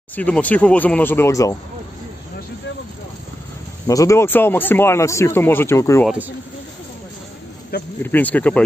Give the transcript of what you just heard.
Їдемо, всіх вивозимо на ЖД вокзал. На ЖД вокзал максимально всі, хто може евакуюватися. Ірпінське КП.